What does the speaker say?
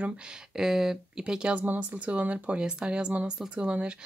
İpek yazma nasıl tığlanır, polyester yazma nasıl tığlanır?